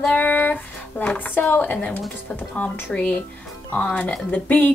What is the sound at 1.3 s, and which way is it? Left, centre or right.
Speech, left.